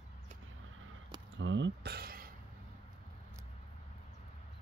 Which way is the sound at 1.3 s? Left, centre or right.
Right.